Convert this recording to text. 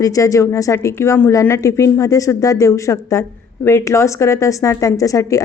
रात्रीच्या जेवणासाठी किंवा मुलांना टिफिनमध्ये सुद्धा देऊ शकतात. वेट लॉस करत असणार त्यांच्यासाठी.